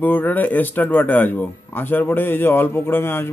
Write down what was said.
কম্পিউটারে স্টার্ট বাটে আসবো, আসার পরে এই যে অল প্রোগ্রামে আসবো।